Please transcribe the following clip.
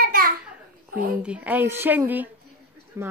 Quindi, ehi, scendi!